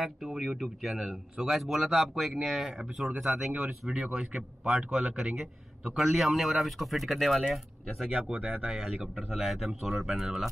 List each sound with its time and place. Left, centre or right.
0.0 s a man's voice: centre
8.3 s speech: right
8.6 s a man's voice: centre